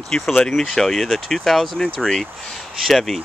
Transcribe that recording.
Thank you for letting me show you the 2003 Chevy.